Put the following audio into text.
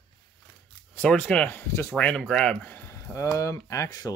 So we're just gonna just random grab.